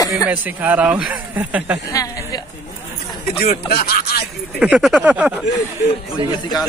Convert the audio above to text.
मैं सिखा रहा हूँ।